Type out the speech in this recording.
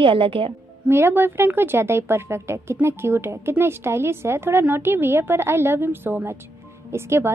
अलग है। मेरा बॉयफ्रेंड कुछ ज़्यादा ही परफेक्ट है, कितना क्यूट है, कितना स्टाइलिश है, थोड़ा नॉटी भी है, पर I love him so much. इसके बाद।